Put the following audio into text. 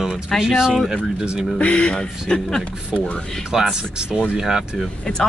Moments, but she's seen every Disney movie, and I've seen like 4. The classics, the ones you have to. It's